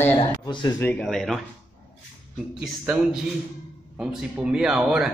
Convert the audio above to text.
Pra vocês verem, galera, ó. Em questão de, vamos supor, meia hora.